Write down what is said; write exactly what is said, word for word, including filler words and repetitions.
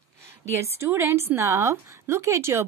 Dear students, now look at your